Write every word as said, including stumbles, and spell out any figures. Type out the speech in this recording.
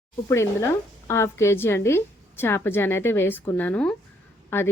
ఇప్పుడు ఇందులో half KG అండి చేపజాన్ అయితే వేసుకున్నాను. అది.